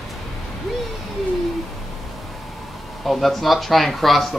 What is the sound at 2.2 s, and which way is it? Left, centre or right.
Speech, centre.